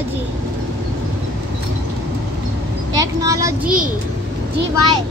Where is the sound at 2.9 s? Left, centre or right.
Centre.